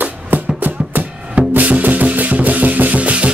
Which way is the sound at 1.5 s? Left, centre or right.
Right.